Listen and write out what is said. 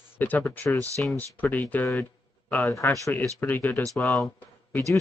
The temperature seems pretty good. The hash rate is pretty good as well. We do